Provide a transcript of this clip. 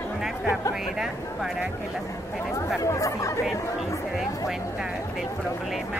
Una carrera para que las mujeres participen y se den cuenta del problema.